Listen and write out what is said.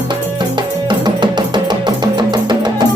(no speech)